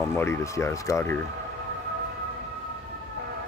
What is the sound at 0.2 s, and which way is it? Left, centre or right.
Speech, centre.